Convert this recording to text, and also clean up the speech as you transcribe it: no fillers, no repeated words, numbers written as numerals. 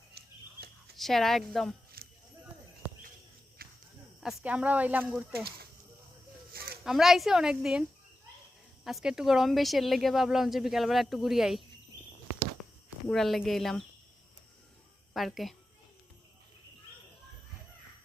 সেরা একদম। আজকে আমরাও আইলাম ঘুরতে। আমরা আইছি অনেক দিন, আজকে একটু গরম বেশি, এর লেগে ভাবলাম যে বিকালবেলা একটু ঘুরি আই, ঘুরার লেগে এলাম পার্কে।